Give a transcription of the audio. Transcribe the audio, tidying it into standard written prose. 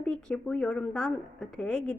Tabii ki bu yorumdan öteye.